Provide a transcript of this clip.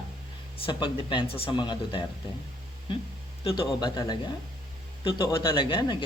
Sa pagdepensa sa mga Duterte? Totoo ba talaga? Totoo talaga na